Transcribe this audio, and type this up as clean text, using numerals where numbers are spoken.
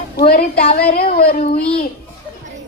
ஒரு தவறு ஒரு உயிர்.